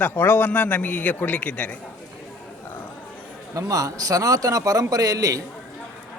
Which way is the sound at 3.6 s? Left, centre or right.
Right.